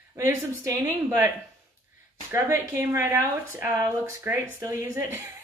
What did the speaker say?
I mean, there's some staining, but scrub it, came right out. Looks great, still use it.